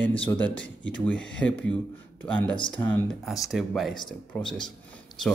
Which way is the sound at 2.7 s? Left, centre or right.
Centre.